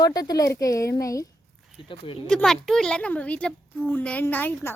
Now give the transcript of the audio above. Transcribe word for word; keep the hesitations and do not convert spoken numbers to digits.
தோட்டத்தில் இருக்க எருமை. இது மட்டும் இல்லை, நம்ம வீட்டில் பூனை, நாய்.